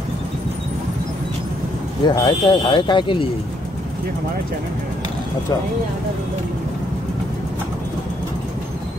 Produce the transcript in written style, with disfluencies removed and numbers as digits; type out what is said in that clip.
ये है क्या, है काय के लिए? ये हमारा चैनल है। अच्छा।